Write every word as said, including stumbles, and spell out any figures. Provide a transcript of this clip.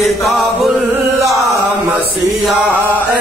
किताबुल्लाह मसीहा।